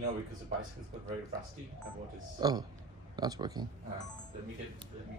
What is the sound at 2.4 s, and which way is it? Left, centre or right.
Speech, centre.